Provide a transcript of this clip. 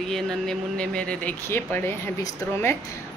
ये नन्हे मुन्ने मेरे देखिए पड़े हैं बिस्तरों में।